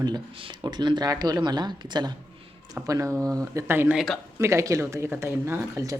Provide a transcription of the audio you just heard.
म्हणलं. उठल्यानंतर आठवलं मला की चला आपण त्या ताईंना एका, मी काय केलं होतं, एका ताईंना खालच्या.